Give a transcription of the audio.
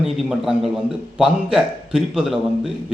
நீதிமன்றங்கள் வந்து பங்கை பிரிப்பதில் வந்து